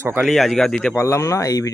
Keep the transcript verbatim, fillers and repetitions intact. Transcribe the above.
সকালেই, আজকে আর দিতে পারলাম না এই ভিডিও।